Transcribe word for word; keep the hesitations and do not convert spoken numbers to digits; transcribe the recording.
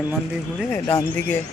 মন্দির ঘুরে ডান দিকে।